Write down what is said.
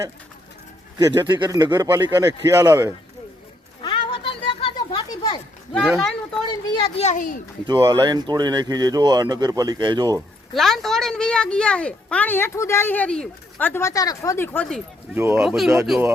કે જેથી કરી નગરપાલિકાને ખ્યાલ આવે. આ વતન દેખાજો ભાટીભાઈ, જો આ લાઈન તોડીને વિયા ગયા હી. જો આ લાઈન તોડી નાખી છે, જો આ નગરપાલિકાએ, જો. લાઈન તોડીને વિયા ગયા હે, પાણી હેઠું જાય હે રહ્યું અધવચારે ખોદી ખોદી. મૂકી જો આ બધા મૂકી. જો.